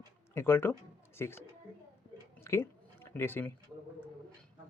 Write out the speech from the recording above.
equal to 6 কি ডেসিমি।